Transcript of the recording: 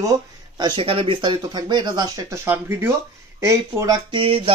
সেখানে বিস্তারিত থাকবে। এটা জাস্ট একটা শর্ট ভিডিও। এই প্রোডাক্টটি।